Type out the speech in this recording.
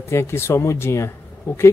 Tem aqui sua mudinha. O que